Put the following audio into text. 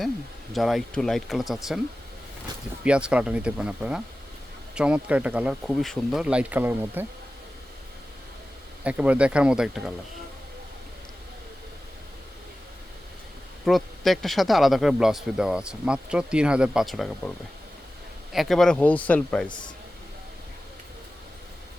যারা একটু light colour চাচ্ছেন, যে পেঁয়াজ কালারটা নিতে পারেন আপনারা। চমৎকার একটা কালার, খুবই সুন্দর লাইট কালারের মধ্যে, একেবারে দেখার মতো একটা কালার। প্রত্যেকটার সাথে আলাদা করে ব্লাউজ পিস দেওয়া আছে। মাত্র 3500 টাকা পড়বে, একেবারে হোলসেল প্রাইস।